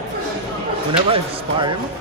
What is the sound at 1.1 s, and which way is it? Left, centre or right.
Speech, centre.